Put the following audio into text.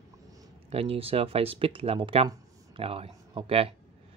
Coi như surface speed là 100. Rồi, ok.